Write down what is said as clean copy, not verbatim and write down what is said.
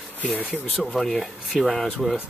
You know, if it was sort of only a few hours worth.